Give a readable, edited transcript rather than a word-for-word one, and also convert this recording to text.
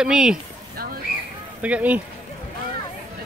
At me. Look at me.